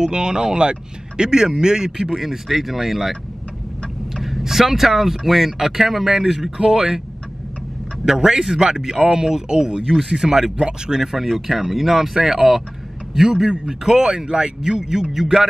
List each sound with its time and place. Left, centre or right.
0.0 s speech: right
2.0 s speech: centre
6.6 s speech: right
8.0 s speech: right
11.4 s speech: centre
13.3 s speech: right